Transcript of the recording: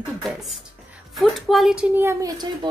Best. Food quality নিয়ে আমি এটাই।